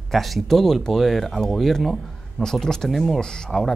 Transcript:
Casi todo el poder al gobierno. Nosotros tenemos ahora